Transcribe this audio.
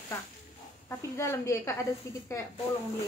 Kak. Tapi di dalam dia, Kak, ada sedikit kayak bolong dia.